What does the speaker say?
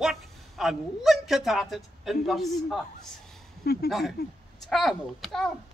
Work and linkit at it in their sacks. Now, tam oh tam.